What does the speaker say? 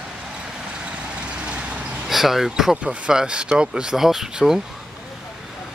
So proper first stop was the hospital.